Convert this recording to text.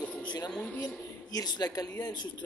Funciona muy bien y la calidad del sustrato.